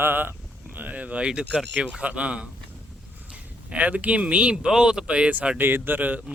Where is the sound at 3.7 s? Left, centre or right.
Right.